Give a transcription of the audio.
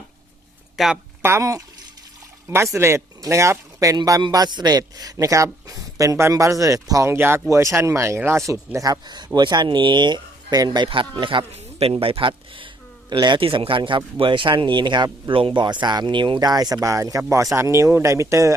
กับปั๊ม brushless นะครับ เป็นปั๊ม brushless นะครับ เป็นปั๊ม brushless พองยักษ์เวอร์ชั่นใหม่ล่าสุดนะครับ เวอร์ชันนี้เป็นใบพัดนะครับ เป็นใบพัด แล้วที่สำคัญครับเวอร์ชันนี้นะครับ ลงบ่อ 3 นิ้วได้สบายนะครับ บ่อ 3 นิ้ว diameter